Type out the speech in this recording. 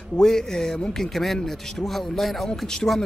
وممكن كمان تشتروها اونلاين أو ممكن تشتروها من.